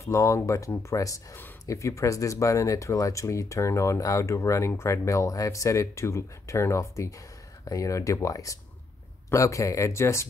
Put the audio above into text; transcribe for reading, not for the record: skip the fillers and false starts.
Long button press. If you press this button, it will actually turn on outdoor running treadmill. I have set it to turn off the device. Okay, adjust.